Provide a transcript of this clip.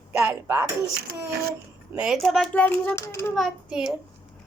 Galiba pişti. Ve tabaklarımıza koyma vakti.